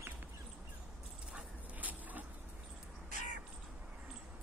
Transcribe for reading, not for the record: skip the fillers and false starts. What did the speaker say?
(no speech)